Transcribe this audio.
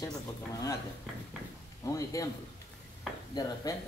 Porque imagínate, un ejemplo, de repente.